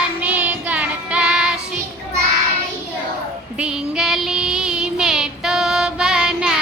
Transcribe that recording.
મને ગણતા શીખવાડી ઢીંગલી મેં તો.